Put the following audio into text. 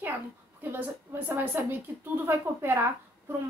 Porque você vai saber que tudo vai cooperar para um